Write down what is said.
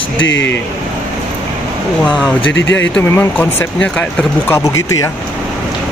Wow, jadi dia itu memang konsepnya kayak terbuka begitu ya.